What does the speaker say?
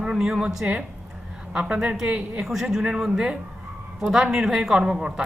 নিয়ম হচ্ছে আপনাদেরকে 21শে জুনের মধ্যে প্রধান নির্বাহী কর্মকর্তা।